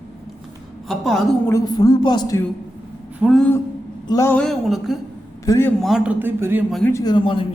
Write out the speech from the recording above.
அப்போ அது உங்களுக்கு ஃபுல் பாசிட்டிவ், ஃபுல்லாகவே உங்களுக்கு பெரிய மாற்றத்தை, பெரிய மகிழ்ச்சிகரமான.